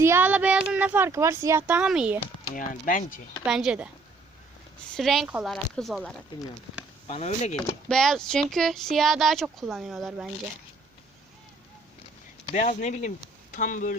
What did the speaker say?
Siyahla beyazın ne farkı var? Siyah daha mı iyi? Yani bence. Bence de. Renk olarak, hız olarak. Bilmiyorum. Bana öyle geliyor. Beyaz çünkü siyah daha çok kullanıyorlar bence. Beyaz ne bileyim tam böyle.